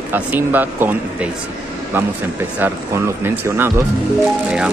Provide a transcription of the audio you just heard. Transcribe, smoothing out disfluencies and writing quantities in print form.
A Simba con Daisy. Vamos a empezar con los mencionados. Veamos.